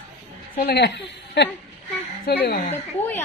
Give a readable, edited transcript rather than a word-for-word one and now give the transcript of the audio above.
சொல்லுங்க, சொல்லுவாங்க. இந்த பூ.